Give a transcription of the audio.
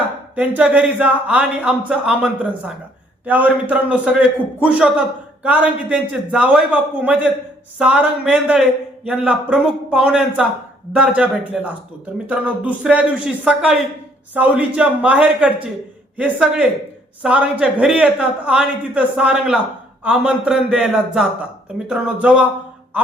त्यांच्या घरी जा आणि आमचं आमंत्रण सांगा. त्यावर मित्रांनो, सगळे खूप खुश होतात, कारण की त्यांचे जावई बापू म्हणजेच सारंग मेहेंदळे यांना प्रमुख पाहुण्यांचा दर्जा भेटलेला असतो. तर मित्रांनो, दुसऱ्या दिवशी सकाळी सावलीच्या माहेरकडचे हे सगळे सारंगच्या घरी येतात आणि तिथं सारंगला आमंत्रण द्यायला जातात. तर मित्रांनो, जेव्हा